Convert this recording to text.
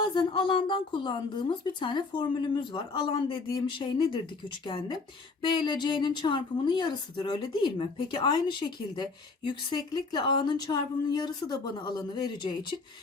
Bazen alandan kullandığımız bir tane formülümüz var. Alan dediğim şey nedir dik üçgende? B ile C'nin çarpımının yarısıdır, öyle değil mi? Peki aynı şekilde yükseklikle A'nın çarpımının yarısı da bana alanı vereceği için